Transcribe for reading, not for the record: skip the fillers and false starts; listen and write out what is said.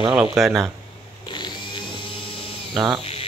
Rất là ok nè. Đó.